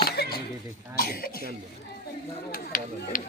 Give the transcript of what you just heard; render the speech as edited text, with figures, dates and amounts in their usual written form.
दे, दे, दे। चल।